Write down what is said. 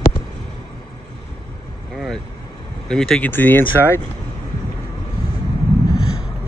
All right, let me take you to the inside.